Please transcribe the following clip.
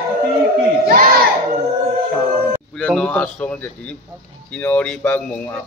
Puila no ashram je tini ori bagmung.